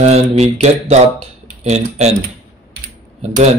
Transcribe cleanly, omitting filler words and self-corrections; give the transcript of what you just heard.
And we get that in n. And then